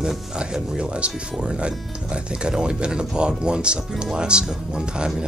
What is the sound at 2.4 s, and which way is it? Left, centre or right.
Speech, right.